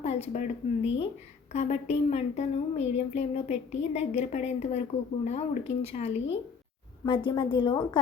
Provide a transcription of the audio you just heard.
పలచబడుతుంది. కాబట్టి మంటను మీడియం ఫ్లేమ్లో పెట్టి దగ్గర పడేంత వరకు కూడా ఉడికించాలి. మధ్య మధ్యలో.